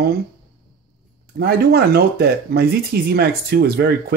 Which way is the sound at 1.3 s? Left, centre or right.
Right.